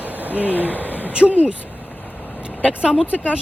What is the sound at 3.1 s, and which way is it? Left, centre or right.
Speech, right.